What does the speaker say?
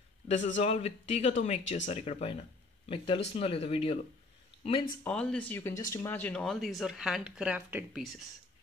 This is all with తీగతో make చేశారు ఇక్కడ పైన, మీకు తెలుస్తుందో లేదో వీడియోలో. Means all this you can just imagine, all these are hand crafted pieces.